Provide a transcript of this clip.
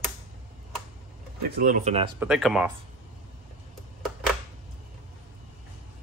Takes a little finesse, but they come off.